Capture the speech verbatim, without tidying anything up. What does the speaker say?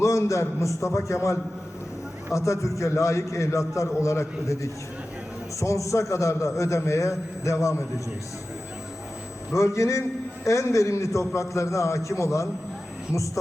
Önder Mustafa Kemal Atatürk'e layık evlatlar olarak ödedik. Sonsuza kadar da ödemeye devam edeceğiz. Bölgenin en verimli topraklarına hakim olan Mustafa